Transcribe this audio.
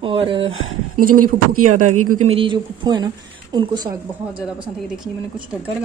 और मुझे मेरी फुफ्फू की याद आ गई, क्योंकि मेरी जो फुफ्फू है ना उनको साग बहुत ज़्यादा पसंद है। ये देखिए मैंने कुछ तड़का लगा।